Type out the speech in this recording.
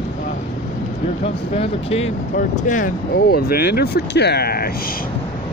Here comes Evander Kane, part 10. Oh, Evander for cash.